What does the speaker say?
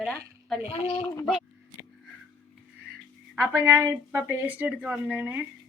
അപ്പൊ ഞാൻ ഇപ്പൊ പേസ്റ്റ് എടുത്ത് വന്നാണ്.